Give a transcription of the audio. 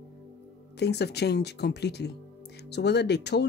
Things have changed completely. So whether they told